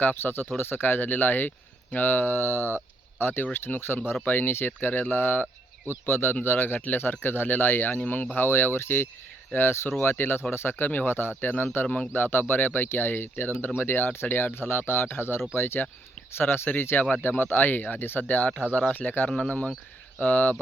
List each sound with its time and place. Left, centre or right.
0.0 s speech: left
4.3 s speech: left
10.5 s speech: left
12.1 s speech: left
12.9 s speech: left
14.5 s speech: left
17.0 s speech: left
19.4 s speech: left
20.2 s speech: left